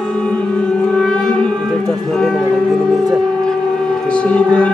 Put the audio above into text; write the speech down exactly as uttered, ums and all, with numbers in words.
उता चस्मा दिनु मलाई दिनु मिल्छ?